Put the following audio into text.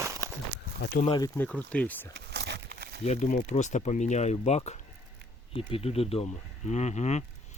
А то навіть не крутився. Я думав, просто поміняю бак і піду додому. Угу.